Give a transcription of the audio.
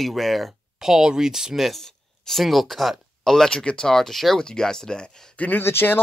Rare Paul Reed Smith Singlecut electric guitar to share with you guys today. If you're new to the channel,